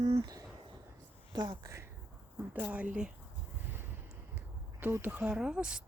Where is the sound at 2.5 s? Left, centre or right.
Right.